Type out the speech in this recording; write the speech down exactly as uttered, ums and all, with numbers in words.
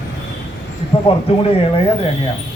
ഇപ്പൊ കുറച്ചും കൂടി ഇളയ തേങ്ങയാണ്.